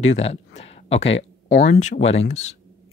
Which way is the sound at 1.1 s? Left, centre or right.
Left.